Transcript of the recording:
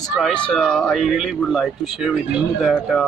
Christ, I really would like to share with you that.